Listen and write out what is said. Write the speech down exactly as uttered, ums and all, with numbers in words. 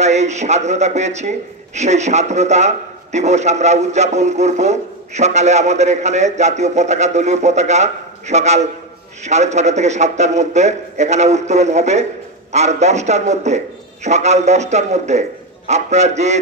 এই স্বাধীনতা পেয়েছি, সেই স্বাধীনতা দিবস আমরা উদযাপন করব। সকালে আমাদের এখানে জাতীয় পতাকা, দলীয় পতাকা সকাল সাড়ে ছটা থেকে সাতটার মধ্যে এখানে উত্তোলন হবে। আর দশটার মধ্যে, সকাল দশটার মধ্যে আপনারা যে